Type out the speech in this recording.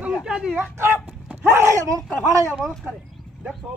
ফাড়াই। দেখছো।